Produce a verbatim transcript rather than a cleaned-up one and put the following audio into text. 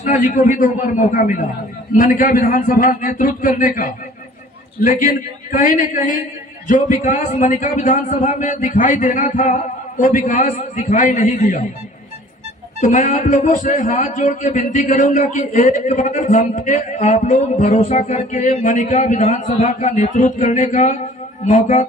जी को भी दो बार मौका मिला मनिका विधानसभा नेतृत्व करने का, लेकिन कहीं न कहीं जो विकास मनिका विधानसभा में दिखाई देना था वो विकास दिखाई नहीं दिया। तो मैं आप लोगों से हाथ जोड़ के विनती करूंगा कि एक बार हम पे आप लोग भरोसा करके मनिका विधानसभा का नेतृत्व करने का मौका।